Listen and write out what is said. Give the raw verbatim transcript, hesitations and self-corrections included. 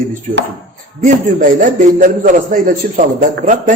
istiyorsun. Bir düğmeyle beyinlerimiz arasında iletişim sağlı. Ben bırak ben.